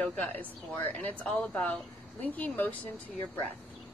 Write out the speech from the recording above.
Yoga is for, and it's all about linking motion to your breath.